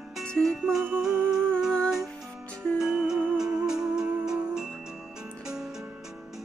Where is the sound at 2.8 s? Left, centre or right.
Centre.